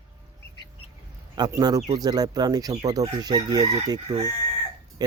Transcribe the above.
আপনার উপজেলায় প্রাণী সম্পদ অফিসে গিয়ে যদি একটু।